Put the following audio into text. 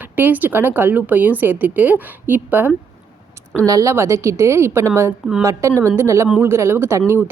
டேஸ்ட்டுக்கான கல்லுப்பையும் சேர்த்துட்டு இப்போ நல்லா வதக்கிட்டு இப்போ நம்ம மட்டனை வந்து நல்லா மூழ்கிற அளவுக்கு தண்ணி ஊற்றி.